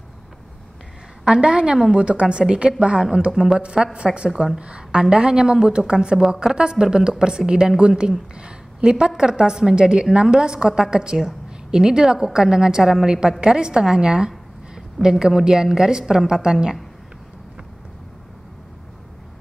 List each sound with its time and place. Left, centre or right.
1.2 s a woman's voice: right